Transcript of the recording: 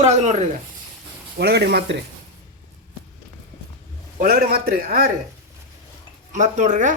ಅದು ನೋಡ್ರಿ ಈಗ ಒಳಗಡೆ ಮತ್ತೆ ರೀ, ಒಳಗಡೆ ಮತ್ತೆ ರೀ. ಹಾಂ ರೀ, ಮತ್ತೆ ನೋಡ್ರಿ ಈಗ.